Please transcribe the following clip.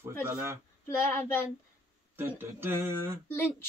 With Bella. Blair and then Dun, dun, dun. Lynch.